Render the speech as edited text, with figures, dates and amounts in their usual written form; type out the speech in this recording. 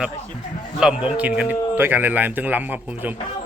ล้อมวงกิ๋นกั๋นตวยกั๋นหลายๆ มันตึงลำครับคุณผู้ชม